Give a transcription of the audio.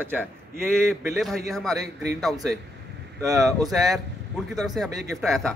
बच्चा है। ये बिल्ले भाई हैं हमारे ग्रीन टाउन से, उज़ैर, उनकी तरफ से हमें ये गिफ्ट आया था।